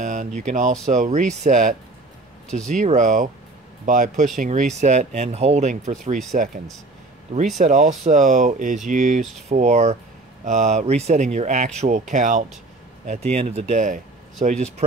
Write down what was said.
And you can also reset to 0 by pushing reset and holding for 3 seconds. The reset also is used for resetting your actual count at the end of the day. So you just